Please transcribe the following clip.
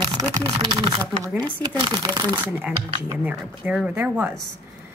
Split these readings up and we're going to see if there's a difference in energy. And there was.